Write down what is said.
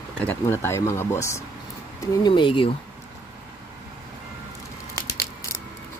Kagat muna tayo mga boss. Tingnan nyo maigi oh.